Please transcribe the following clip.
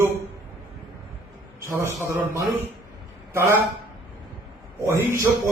সাধারণ মানুষ তারা অহিংস।